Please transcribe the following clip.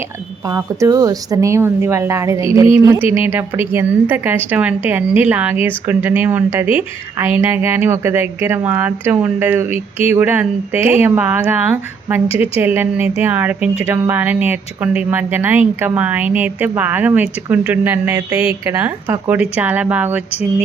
పాకుతూ వస్తూనే ఉంది వాళ్ళ డాడీ దగ్గర. మేము తినేటప్పుడు ఎంత కష్టం అంటే అన్నీ లాగేసుకుంటూనే ఉంటుంది. అయినా కానీ ఒక దగ్గర మాత్రం ఉండదు. విక్కీ కూడా అంతే, బాగా మంచిగా చెల్లెని అయితే ఆడిపించడం బాగానే నేర్చుకుంది ఈ మధ్యన. ఇంకా మా ఆయన అయితే బాగా మెచ్చుకుంటుండు నన్ను అయితే. ఇక్కడ పకోడీ చాలా బాగా వచ్చింది.